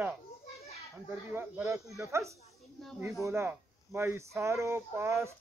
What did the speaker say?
हमदर्दी भरा कोई लफ्ज़ नहीं बोला। My sorrow passed.